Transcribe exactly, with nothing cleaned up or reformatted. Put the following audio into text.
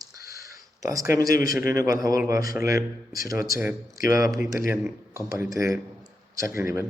তো আজকে আমি যে বিষয়টি নিয়ে কথা বলবো আসলে সেটা হচ্ছে কীভাবে আপনি ইতালিয়ান কোম্পানিতে চাকরি নেবেন।